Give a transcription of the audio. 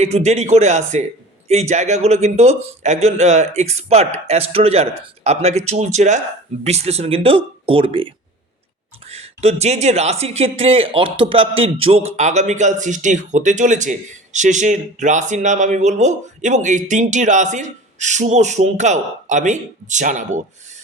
একটু দেরি করে আসে। এই জায়গাগুলো কিন্তু একজন এক্সপার্ট অ্যাস্ট্রোলজার আপনাকে চুলচেরা বিশ্লেষণ কিন্তু করবে। তো যে যে রাশির ক্ষেত্রে অর্থপ্রাপ্তির যোগ আগামীকাল সৃষ্টি হতে চলেছে, সে সে রাশির নাম আমি বলবো এবং এই তিনটি রাশির শুভ সংখ্যাও আমি জানাবো।